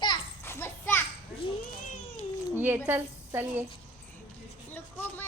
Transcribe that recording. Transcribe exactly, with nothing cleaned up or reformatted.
बसा. ये, चल चल ये. नको.